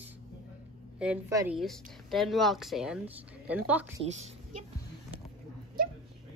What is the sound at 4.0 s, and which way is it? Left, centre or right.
Speech, right.